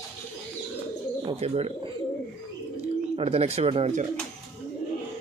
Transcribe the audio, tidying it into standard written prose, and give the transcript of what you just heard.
Okay bird, അടുത്ത next bird കാണിച്ചു തരാം.